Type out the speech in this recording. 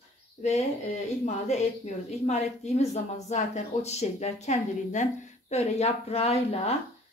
Ve ihmal de etmiyoruz. İhmal ettiğimiz zaman zaten o çiçekler kendiliğinden böyle yaprağıyla